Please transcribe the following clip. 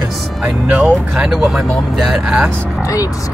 I know kind of what my mom and dad ask. I need to.